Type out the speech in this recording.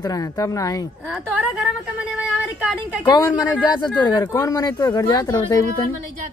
रहे तब ना आई। तोरा घर में कमने में यहाँ रिकॉर्डिंग कर। कौन मने जात तोरे घर? कौन मने तोरे घर जात रहो बताइबू तनी।